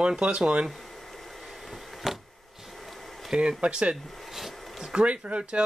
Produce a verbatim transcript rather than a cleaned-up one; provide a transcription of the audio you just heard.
One plus one. And like I said, it's great for hotels.